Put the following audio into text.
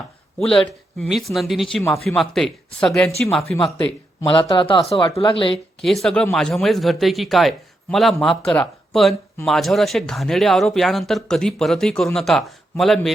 उलट मीच नंदिनीची माफी मागते, सगळ्यांची माफी मागते. मला तर आता असं वाटू लागलंय की हे सगळं माझ्यामुळेच घडतंय की काय. मला माफ करा, पण माझ्यावर असे घाणेरडे आरोप यानंतर कधी परतही करू नका. मला.